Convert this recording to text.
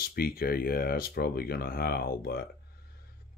Speaker, yeah, it's probably gonna howl, but.